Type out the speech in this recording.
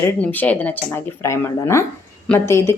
2 ನಿಮಿಷ ಇದನ್ನು ಚೆನ್ನಾಗಿ ಫ್ರೈ ಮಾಡೋಣ. ಮತ್ತು ಇದಕ್ಕೆ.